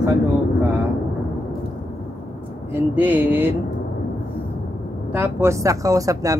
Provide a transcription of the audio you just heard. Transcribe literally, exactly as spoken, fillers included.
Kaloka. And then, tapos, nakausap namin.